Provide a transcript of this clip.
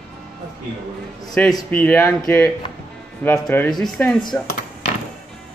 Se espire anche l'altra resistenza.